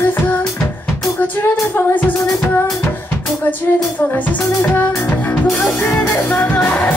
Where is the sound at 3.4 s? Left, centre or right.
Left.